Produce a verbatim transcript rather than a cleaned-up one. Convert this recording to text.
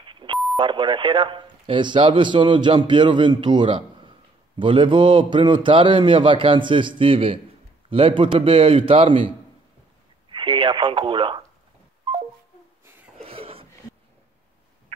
Bar, buonasera. Eh, salve, sono Giampiero Ventura. Volevo prenotare le mie vacanze estive. Lei potrebbe aiutarmi? Sì, affanculo.